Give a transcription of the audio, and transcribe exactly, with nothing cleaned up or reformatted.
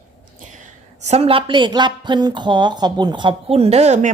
สำหรับเลขลับเพิ่นขอขอบบุญขอบคุณเด้อแม่